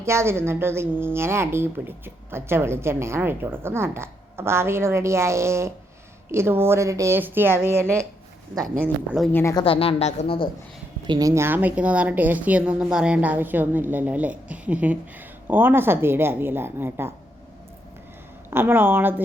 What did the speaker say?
ഒഴിക്കാതിരുന്നിട്ട് ഇത് ഇങ്ങനെ അടിയിൽ പിടിച്ചു. പച്ച വെളിച്ചെണ്ണയാണ് ഒഴിച്ചു കൊടുക്കുന്നത് കേട്ടോ. അപ്പോൾ അവിയൽ റെഡിയായേ. ഇതുപോലൊരു ടേസ്റ്റി അവിയൽ തന്നെ നിങ്ങളും ഇങ്ങനെയൊക്കെ തന്നെ ഉണ്ടാക്കുന്നത്. പിന്നെ ഞാൻ വയ്ക്കുന്നതാണ് ടേസ്റ്റി എന്നൊന്നും പറയേണ്ട ആവശ്യമൊന്നും ഇല്ലല്ലോ അല്ലേ. ഓണസദ്യയുടെ അവിയലാണ് കേട്ടോ. നമ്മൾ ഓണത്തിന്.